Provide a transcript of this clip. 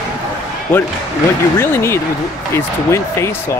What you really need is to win face-off.